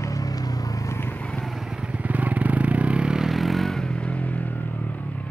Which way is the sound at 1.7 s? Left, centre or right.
Centre.